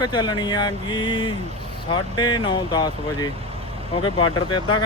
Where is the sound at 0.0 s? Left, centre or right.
Centre.